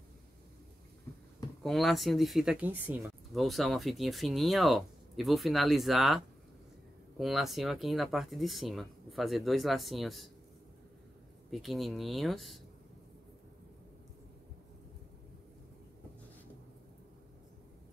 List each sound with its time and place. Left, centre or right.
1.6 s speech: centre
11.5 s speech: centre